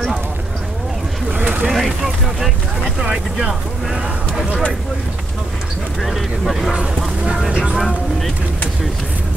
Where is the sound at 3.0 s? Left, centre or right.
Centre.